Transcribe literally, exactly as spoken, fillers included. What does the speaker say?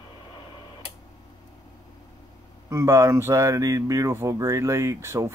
Bottom side of these beautiful Great Lakes. So.